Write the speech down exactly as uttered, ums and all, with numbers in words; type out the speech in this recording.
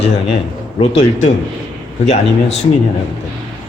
세상에 로또 일 등 그게 아니면 승인이야, 내가 볼 때.